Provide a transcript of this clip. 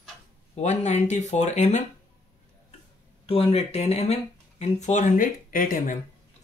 194 mm, 210 mm and 408 mm.